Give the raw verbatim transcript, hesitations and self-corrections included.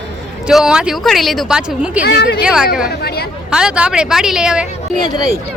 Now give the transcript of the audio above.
જો માંથી ઉખડી લીધું, પાછું મૂકી દીધું. કેવા કેવા. હાલો તો આપણે પાડી લઈએ હવે. જ રહી.